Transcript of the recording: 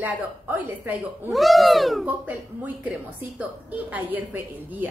Hoy les traigo un riquísimo cóctel muy cremosito y ayer fue el día